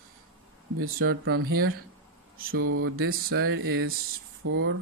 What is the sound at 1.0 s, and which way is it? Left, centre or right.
Speech, right.